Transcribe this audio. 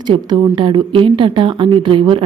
చెప్తూ ఉంటాడు. ఏంటట అని డ్రైవర్.